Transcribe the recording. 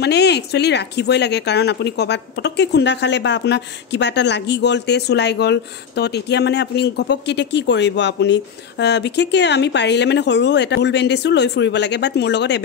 মানে একচুৱেলি ৰাখিবই লাগে, কাৰণ আপুনি ক'ৰবাত পটককৈ খুন্দা খালে বা আপোনাৰ কিবা এটা লাগি গ'ল, তেজ ওলাই গ'ল, তো তেতিয়া মানে আপুনি ঘপককৈ এতিয়া কি কৰিব আপুনি? বিশেষকৈ আমি পাৰিলে মানে সৰু এটা ৰোল বেণ্ডেজো লৈ ফুৰিব লাগে। বাট মোৰ লগত।